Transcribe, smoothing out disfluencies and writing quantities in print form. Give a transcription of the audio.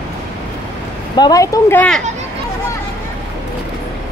Bawah itu enggak.